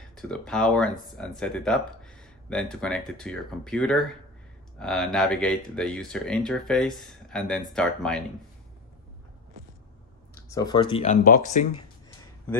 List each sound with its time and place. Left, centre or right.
0.1 s speech: centre
10.5 s speech: centre